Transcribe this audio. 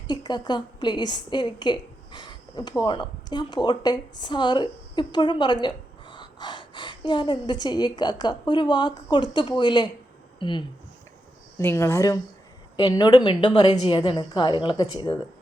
ഇക്കാക്ക പ്ലീസ്, എനിക്ക് പോണം, ഞാൻ പോട്ടെ. സാറ് ഇപ്പോഴും പറഞ്ഞു. ഞാൻ എന്ത് ചെയ്യക്കാക്ക, ഒരു വാക്ക് കൊടുത്തു പോയില്ലേ? നിങ്ങളാരും എന്നോട് മിണ്ടും പറയും ചെയ്യാതെയാണ് കാര്യങ്ങളൊക്കെ ചെയ്തത്.